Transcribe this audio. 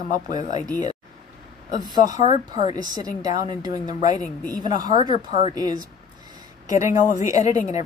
Come up with ideas. The hard part is sitting down and doing the writing. The even a harder part is getting all of the editing and